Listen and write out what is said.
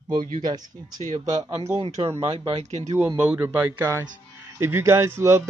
Well, you guys can't see it, but I'm going to turn my bike into a motorbike, guys. If you guys love